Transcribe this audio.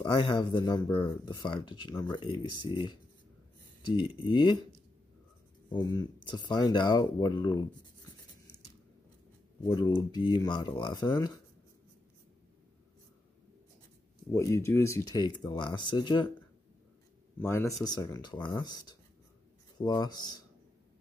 I have the number, the 5-digit number A, B, C, D, E. Well, to find out what it'll be mod 11, what you do is you take the last digit minus the second to last plus